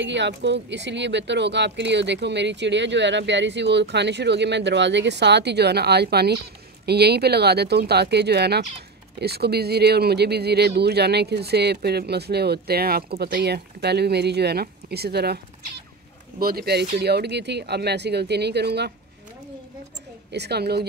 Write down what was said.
आपको, इसीलिए बेहतर होगा आपके लिए। देखो मेरी चिड़िया जो है ना प्यारी सी, वो खाने शुरू हो गई। मैं दरवाजे के साथ ही जो है ना आज पानी यहीं पे लगा देता हूँ ताकि जो है ना इसको बिज़ी रहे और मुझे बिज़ी रहे। दूर जाने से फिर मसले होते हैं, आपको पता ही है। पहले भी मेरी जो है ना इसी तरह बहुत ही प्यारी चिड़िया उड़ गई थी। अब मैं ऐसी गलती नहीं करूँगा। इसका हम लोग।